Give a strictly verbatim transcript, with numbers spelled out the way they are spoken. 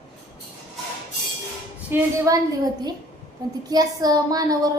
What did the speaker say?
शेंडी बांधली होती, पण ती केस मानावर.